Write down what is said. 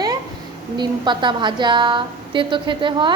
নিম পাতা ভাজা তেতো খেতে হয়।